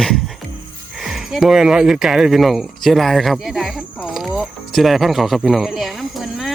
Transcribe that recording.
บ่แม่นว่าอึดกาได้พี่น้องเสียดายครับ เสียดายพันเขา เสียดายพันเขาครับพี่น้อง ไปแหลงน้ำเพิ่นมา